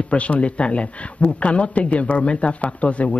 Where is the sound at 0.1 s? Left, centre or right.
Left.